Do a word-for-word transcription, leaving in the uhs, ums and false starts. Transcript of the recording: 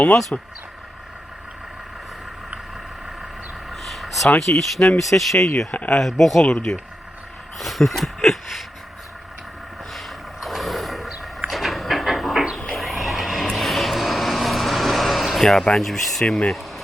Olmaz mı? Sanki içinden bir ses şey diyor. Eh, bok olur diyor. Ya bence bir şey söyleyeyim mi?